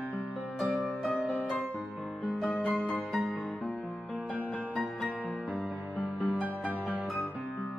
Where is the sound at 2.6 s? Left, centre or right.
Left.